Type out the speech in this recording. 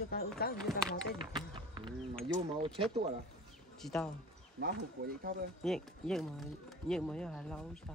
Mà vô mà chết tuổi rồi. Chỉ tao. Má hụt của gì thôi. Nhẹ mà nhẹ mà lâu.